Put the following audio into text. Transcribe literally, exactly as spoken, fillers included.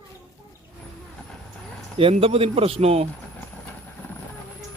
എന്താ ഇതിന് പ്രശ്നോ?